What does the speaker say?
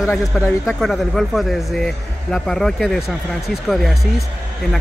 Gracias para Bitácora del Golfo desde la parroquia de San Francisco de Asís en la